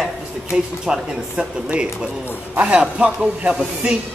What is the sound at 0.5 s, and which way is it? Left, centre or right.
A man's voice, centre.